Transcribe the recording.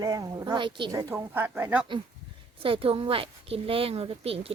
แรงเนาะ เอาไว้กิน ใส่ถุงพัดไว้เนาะ ใส่ถุงไว้กินแลง แล้วปิ้งกิน